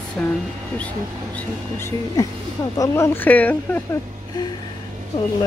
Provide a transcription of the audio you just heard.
كلشي كلشي كلشي، عطا الله الخير والله.